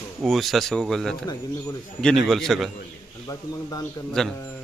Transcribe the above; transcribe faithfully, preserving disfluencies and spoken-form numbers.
ऊस असं उगवलं जातं? नाही, गिन्नी गोल. गिनी गोल सगळं. आणि बाकी मग दान करणं. जण.